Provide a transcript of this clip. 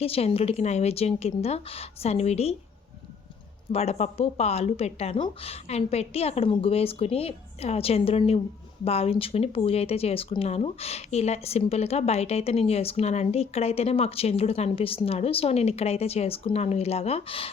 చంద్రుడికి నైవేద్యం కింద సనివిడి, వడపప్పు, పాలు పెట్టాను. అండ్ పెట్టి అక్కడ ముగ్గు వేసుకుని చంద్రుడిని భావించుకుని పూజ అయితే చేసుకున్నాను. ఇలా సింపుల్గా బయట అయితే నేను చేసుకున్నానండి. ఇక్కడైతేనే మాకు చంద్రుడు కనిపిస్తున్నాడు. సో నేను ఇక్కడైతే చేసుకున్నాను ఇలాగా.